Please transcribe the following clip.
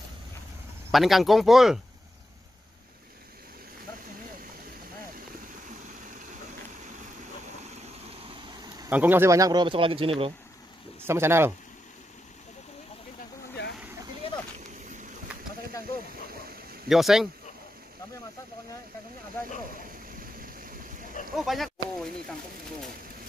Panen kangkung, Pul. Kangkungnya masih banyak, bro. Besok lagi di sini, bro. Sama sana loh. Masakin kangkung nanti ya. Sini itu. Masakin kangkung. Dioseng. Kamu yang masak pokoknya kangkungnya ada ini loh. Oh, banyak. Oh, ini kangkung, bro.